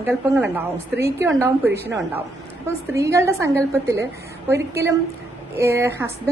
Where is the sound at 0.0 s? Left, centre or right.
Centre.